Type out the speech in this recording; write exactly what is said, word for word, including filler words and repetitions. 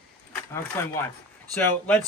I'll explain why. So let's